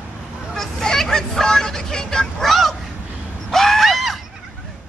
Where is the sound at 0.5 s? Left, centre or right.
Centre.